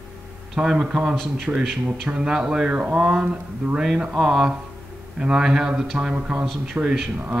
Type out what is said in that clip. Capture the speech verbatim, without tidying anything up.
Time of concentration. We'll turn that layer on, the rain off, and I have the time of concentration.